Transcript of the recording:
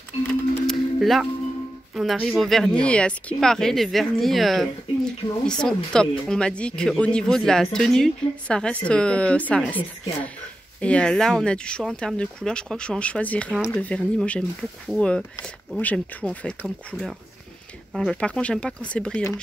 Là, on arrive au vernis et à ce qui paraît, les vernis, ils sont top. On m'a dit qu'au niveau de la tenue, ça reste. Et là, on a du choix en termes de couleurs. Je crois que je vais en choisir un de vernis. Moi, j'aime beaucoup. Moi, j'aime tout en fait comme couleur. Alors, par contre, j'aime pas quand c'est brillant.